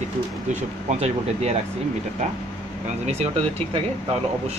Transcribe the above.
250 ভোল্টে দিয়ে রাখছি মিটারটা, কারণ মেসি ঘরটা যদি ঠিক থাকে তাহলে অবশ্যই।